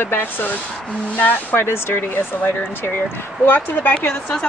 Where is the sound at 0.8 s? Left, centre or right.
Left.